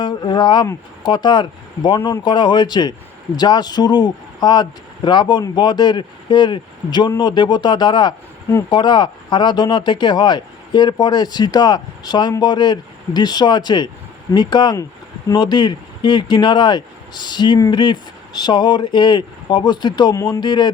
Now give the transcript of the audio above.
রাম কথার বর্ণন করা হয়েছে, যা শুরুয়াত রাবণ বধের জন্য দেবতা দ্বারা করা আরাধনা থেকে হয়। এরপরে সীতা স্বয়ম্বরের দৃশ্য আছে। মেকং নদীর কিনারায় সিমরিপ শহর এ অবস্থিত মন্দিরে।